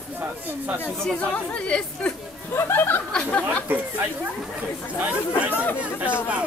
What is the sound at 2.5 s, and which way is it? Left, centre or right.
Speech, left.